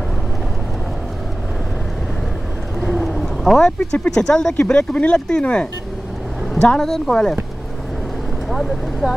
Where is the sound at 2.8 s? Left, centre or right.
Centre.